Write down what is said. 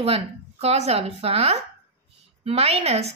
1 cos alpha minus.